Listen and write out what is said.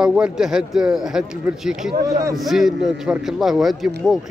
والده هاد البلجيكي زين تبارك الله، وهادي مو.